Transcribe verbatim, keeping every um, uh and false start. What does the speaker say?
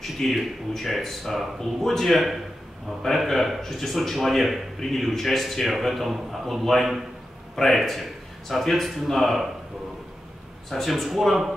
Четыре, получается, полугодия, порядка шестисот человек приняли участие в этом онлайн-проекте. Соответственно, совсем скоро.